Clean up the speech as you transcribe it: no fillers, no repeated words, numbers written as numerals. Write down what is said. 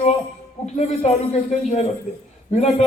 कुठले बी तालुक्यातले, शहरातले विनाकारण.